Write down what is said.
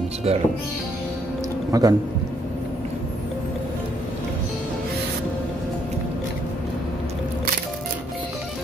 Segar. Makan.